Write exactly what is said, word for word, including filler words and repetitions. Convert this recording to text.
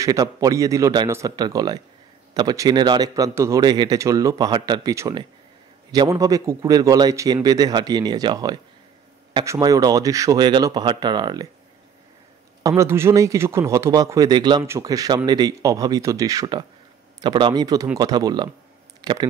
সেটা পরিয়ে দিল ডাইনোসরটার গলায়। তারপর চেনের আরেক প্রান্ত ধরে হেঁটে চলল পাহাড়টার পিছনে, যেমনভাবে কুকুরের গলায় চেন বেঁধে হাঁটিয়ে নিয়ে যাওয়া হয়। একসময় ওরা অদৃশ্য হয়ে গেল পাহাড়টার আড়ালে। আমরা দুজনেই কিছুক্ষণ হতবাক হয়ে দেখলাম চোখের সামনের এই অভাবিত দৃশ্যটা। তারপর আমি প্রথম কথা বললাম, ক্যাপ্টেন।